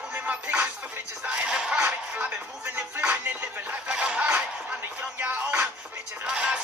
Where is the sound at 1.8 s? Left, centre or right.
Right.